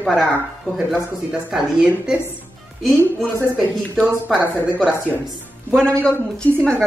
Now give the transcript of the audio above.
Para coger las cositas calientes y unos espejitos para hacer decoraciones. Bueno amigos, muchísimas gracias.